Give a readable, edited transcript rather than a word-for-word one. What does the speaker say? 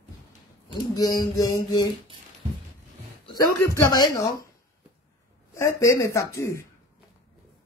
C'est vous qui travaillez, non? Vous avez payé mes factures.